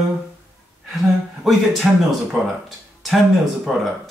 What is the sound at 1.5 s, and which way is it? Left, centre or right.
Speech, centre.